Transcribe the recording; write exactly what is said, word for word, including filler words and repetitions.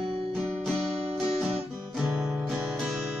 (no speech)